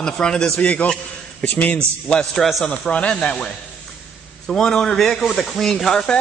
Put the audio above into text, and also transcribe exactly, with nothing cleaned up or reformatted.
On the front of this vehicle, which means less stress on the front end that way. So one owner vehicle with a clean Carfax.